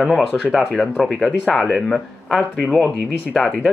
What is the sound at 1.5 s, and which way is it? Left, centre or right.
Speech, centre.